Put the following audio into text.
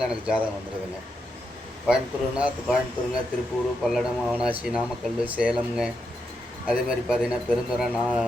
எனக்கு ஜாதகம் வந்துடுதுங்க. கோயம்புத்தூர்னா கோயம்புத்தூருங்க, திருப்பூர், பல்லடம், அவினாசி, நாமக்கல், சேலம்ங்க. அதேமாதிரி பார்த்தீங்கன்னா பெருந்துறை,